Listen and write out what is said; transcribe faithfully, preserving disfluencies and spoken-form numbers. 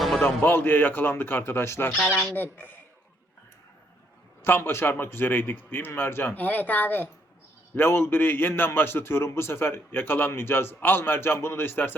Yakalanmadan bal diye yakalandık arkadaşlar. Yakalandık. Tam başarmak üzereydik, değil mi Mercan? Evet abi. Level biri yeniden başlatıyorum. Bu sefer yakalanmayacağız. Al Mercan, bunu da istersen.